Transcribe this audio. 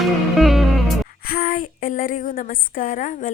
Hi, ಎಲ್ಲರಿಗೂ ನಮಸ್ಕಾರ.